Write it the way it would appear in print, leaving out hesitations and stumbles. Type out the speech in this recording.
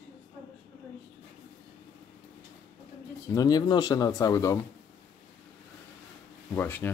No nie wnoszę na cały dom. Właśnie.